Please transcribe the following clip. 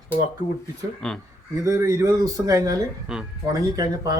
അപ്പോൾ വക്ക് പിടിപ്പിച്ചു. ഇതൊരു 20 ദിവസം കഴിഞ്ഞാൽ ഉണങ്ങിക്കഴിഞ്ഞാൽ.